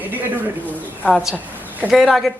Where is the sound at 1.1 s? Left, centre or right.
Centre.